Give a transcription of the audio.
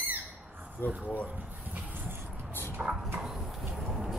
Good boy.